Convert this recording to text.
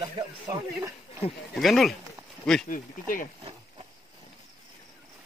Pegang dulu. Wih. Kucing.